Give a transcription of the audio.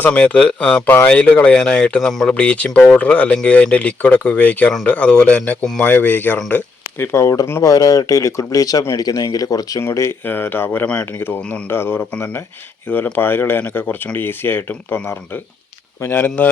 സമയത്ത് പായൽ കളയാനായിട്ട് നമ്മൾ ബ്ലീച്ചിങ് പൗഡർ അല്ലെങ്കിൽ അതിന്റെ ലിക്വിഡൊക്കെ ഉപയോഗിക്കാറുണ്ട്. അതുപോലെ തന്നെ കുമ്മായം ഉപയോഗിക്കാറുണ്ട്. ഈ പൗഡറിന് പകരമായിട്ട് ലിക്വിഡ് ബ്ലീച്ചാണ് മേടിക്കുന്നതെങ്കിൽ കുറച്ചും കൂടി ലാഭകരമായിട്ട് എനിക്ക് തോന്നുന്നുണ്ട്. അതോടൊപ്പം തന്നെ ഇതുപോലെ പായൽ കളയാനൊക്കെ കുറച്ചും കൂടി ഈസി ആയിട്ടും തോന്നാറുണ്ട്. അപ്പോൾ ഞാനിന്ന്